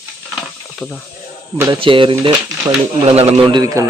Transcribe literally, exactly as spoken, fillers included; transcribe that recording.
അപ്പോൾ ദാ ഇവിടെ ചെയറിന്റെ പണി ഇവിടെ നടന്നുകൊണ്ടിരിക്കുന്നുണ്ട്.